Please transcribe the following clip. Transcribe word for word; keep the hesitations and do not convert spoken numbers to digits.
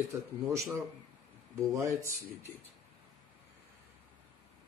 Этот можно бывает следить.